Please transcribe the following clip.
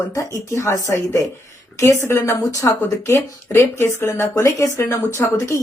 ಅಂತ ಇತಿಹಾಸ ಇದೆ. ಕೇಸ್ಗಳನ್ನ ಮುಚ್ಚಾಕೋದಕ್ಕೆ, ರೇಪ್ ಕೇಸ್ಗಳನ್ನ, ಕೊಲೆ ಕೇಸ್ಗಳನ್ನ ಮುಚ್ಚಾಕೋದಕ್ಕೆ.